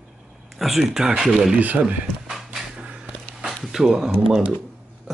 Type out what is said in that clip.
Ajeitar aquilo ali, sabe? Eu tô arrumando.